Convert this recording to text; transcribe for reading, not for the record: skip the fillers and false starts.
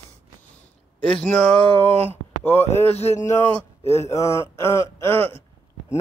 It's no, or is it no? It's.